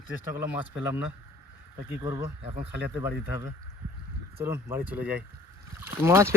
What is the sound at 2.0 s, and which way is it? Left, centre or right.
Speech, centre.